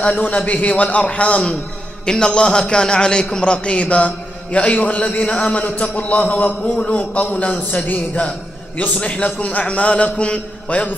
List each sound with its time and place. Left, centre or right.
0.0 s a man's voice: left